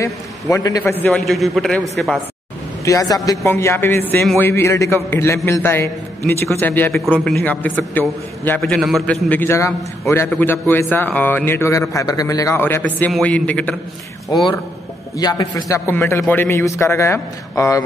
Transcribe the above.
125 CC वाली जो Jupiter है उसके पास। तो यहाँ से आप देख पाओगे यहाँ पे भी सेम वही भी एलईडी का हेडलैम्प मिलता है। नीचे कुछ यहाँ पे क्रोम फिनिशिंग आप देख सकते हो। यहाँ पे जो नंबर प्लेट मिलेगी जगह, और यहाँ पे कुछ आपको ऐसा नेट वगैरह फाइबर का मिलेगा। और यहाँ पे सेम वही इंडिकेटर, और यहाँ पे फिर से आपको मेटल बॉडी में यूज करा गया।